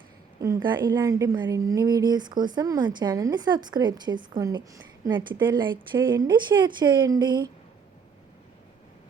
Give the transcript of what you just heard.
ఇంకా ఇలాంటి మరిన్ని వీడియోస్ కోసం మా ఛానల్ని సబ్స్క్రైబ్ చేసుకోండి. నచ్చితే లైక్ చేయండి, షేర్ చేయండి.